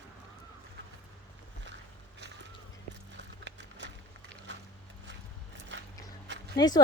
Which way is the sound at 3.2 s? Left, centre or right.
Right.